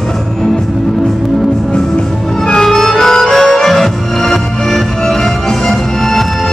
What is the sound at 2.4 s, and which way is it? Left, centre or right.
Music, centre.